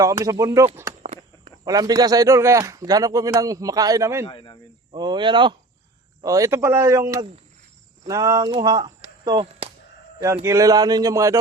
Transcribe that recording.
Kami sa bundok. Walang bigas, idol, kaya ganap kami ng makain namin. Kain namin. Oh, yan oh. Oh, ito pala yung nanguha. Ito. Yan, kilalanin niyo, mga idol.